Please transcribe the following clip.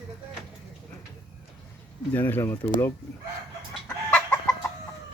Diyan na sila matulog.